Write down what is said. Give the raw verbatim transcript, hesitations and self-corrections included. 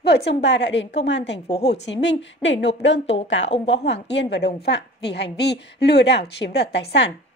Vợ chồng bà đã đến Công an thành phố Hồ Chí Minh để nộp đơn tố cáo ông Võ Hoàng Yên và đồng phạm vì hành vi lừa đảo chiếm đoạt tài sản.